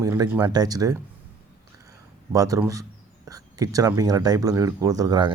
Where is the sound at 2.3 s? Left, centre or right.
Centre.